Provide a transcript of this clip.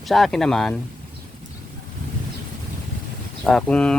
Sa akin naman, kung